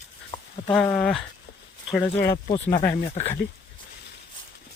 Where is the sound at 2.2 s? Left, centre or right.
Centre.